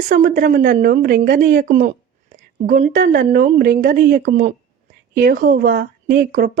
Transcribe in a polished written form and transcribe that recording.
సముద్రము నన్ను మృంగనీయకుము, గుంట నన్ను మృంగనీయకుము. యెహోవా, నీ కృప.